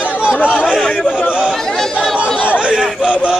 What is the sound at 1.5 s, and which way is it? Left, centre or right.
Chatter, centre.